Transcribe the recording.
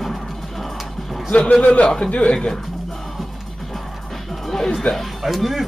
Look, look, look, look, I can do it again. What is that? I move.